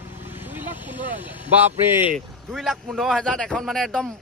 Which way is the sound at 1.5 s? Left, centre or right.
Centre.